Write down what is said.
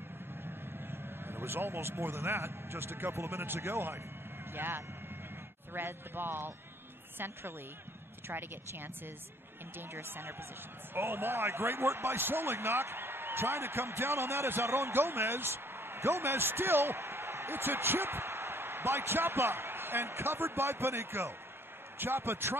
And it was almost more than that just a couple of minutes ago, Heidi. Yeah. Thread the ball centrally to try to get chances in dangerous center positions. Oh my, great work by Solignac. Trying to come down on that is Aaron Gomez. Gomez still, it's a chip by Chapa and covered by Panico. Chapa trying.